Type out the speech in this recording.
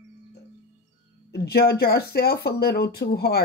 Judge ourselves a little too hard.